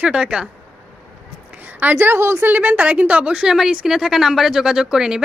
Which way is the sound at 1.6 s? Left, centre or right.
Right.